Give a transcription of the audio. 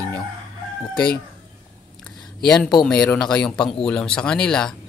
Inyo. Okay? Yan po, mayroon na kayong pang-ulam sa kanila.